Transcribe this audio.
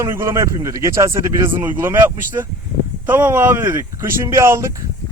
Uygulama yapayım dedi. Geçen sene de birazını uygulama yapmıştı. Tamam abi dedik. Kışın bir aldık.